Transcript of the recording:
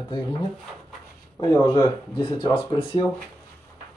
Это или нет. Ну, я уже 10 раз присел.